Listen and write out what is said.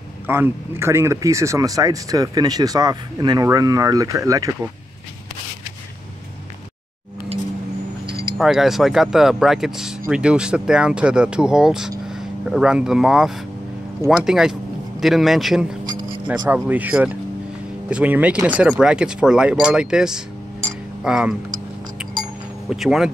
On cutting the pieces on the sides to finish this off, and then we'll run our electrical. Alright guys, so I got the brackets reduced down to the two holes, rounded them off. One thing I didn't mention, and I probably should, is when you're making a set of brackets for a light bar like this, what you want to